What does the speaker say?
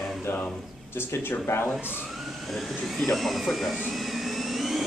And just get your balance and then put your feet up on the footrest.